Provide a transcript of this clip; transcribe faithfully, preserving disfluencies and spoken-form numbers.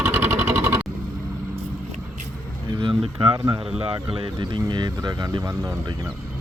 இது வந்து காரைநகரில் ஆக்களை ஏற்றிட்டு இங்கே ஏற்றுறக்காண்டி வந்து கொண்டிருக்கணும்.